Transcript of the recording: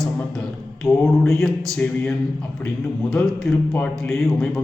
சம்பந்தர் தோடுடைய செவியன் அப்படின்னு முதல் திருப்பாட்டிலேயே உமைபங்க.